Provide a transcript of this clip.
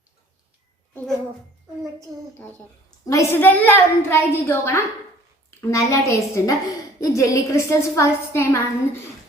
Guys, ഇതെല്ലാവരും try ചെയ്ത് നോക്കണം, നല്ല ടേസ്റ്റ് ഉണ്ട്. ഈ jelly crystals first time ആണ്.